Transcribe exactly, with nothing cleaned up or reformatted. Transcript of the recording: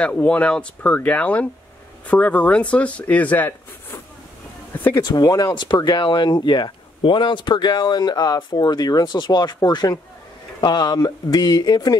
At one ounce per gallon. Forever Rinseless is at, I think it's one ounce per gallon. Yeah, one ounce per gallon uh, for the rinseless wash portion. Um, the Infinite